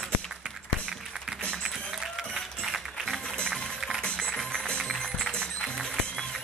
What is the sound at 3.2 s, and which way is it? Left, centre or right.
Music, left.